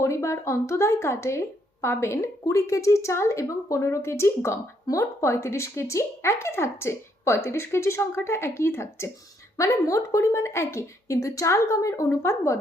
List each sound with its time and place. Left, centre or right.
0.0 s speech: left